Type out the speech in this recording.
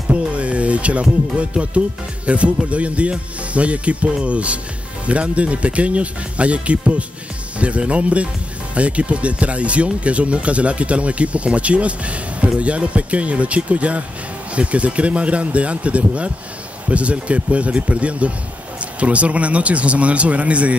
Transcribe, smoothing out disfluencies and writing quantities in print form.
De Xelajú jugó de tú a tú. El fútbol de hoy en día no hay equipos grandes ni pequeños, hay equipos de renombre, hay equipos de tradición, que eso nunca se le va a quitar a un equipo como a Chivas, pero ya los pequeños, los chicos, ya el que se cree más grande antes de jugar, pues es el que puede salir perdiendo. Profesor, buenas noches. José Manuel Soberanis de